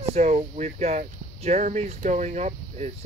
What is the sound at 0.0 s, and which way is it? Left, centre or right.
Speech, right.